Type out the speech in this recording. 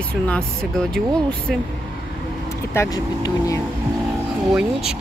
Здесь у нас гладиолусы и также петунии. Хвойнички.